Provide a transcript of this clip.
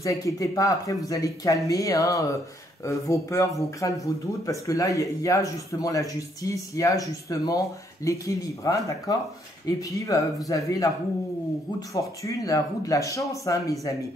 Vous inquiétez pas, après vous allez calmer, hein, vos peurs, vos craintes, vos doutes, parce que là, il y a justement la justice, il y a justement l'équilibre, hein, d'accord? Et puis, bah, vous avez la roue de fortune, la roue de la chance, hein, mes amis.